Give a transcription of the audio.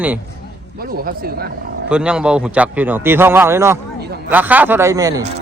นี่ บ่รู้ครับ ซื้อมา เพิ่นยังบ่ฮู้จักพี่น้อง ตีท้องว่างเลยเนาะ ราคาเท่าใดแม่นี่